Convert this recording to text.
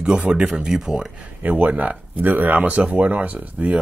Go for a different viewpoint and whatnot. And I'm a self-aware narcissist.